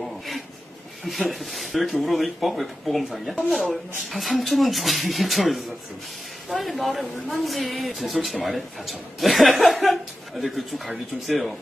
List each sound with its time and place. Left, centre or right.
1.3 s speech: centre